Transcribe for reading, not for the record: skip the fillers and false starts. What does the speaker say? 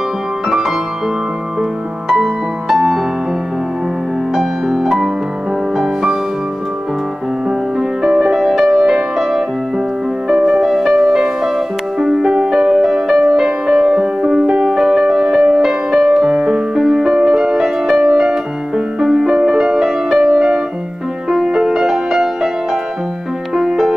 (no speech)